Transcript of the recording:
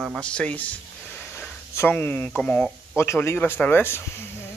Nada más 6. Son como 8 libras tal vez.